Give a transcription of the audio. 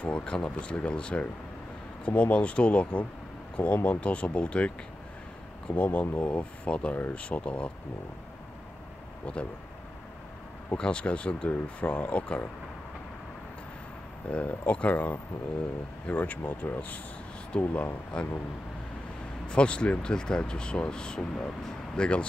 Fáa cannabis legaliserað. Kom oman og stuðla okkum. Kom oman og tosa politikk. Kom oman og fá tær sodavatn og whatever. Og kanska eitt sindur frá okkara. Okkara hevur einki ímóti at stuðla einum fólksligum tiltaki, so sum at legalisera.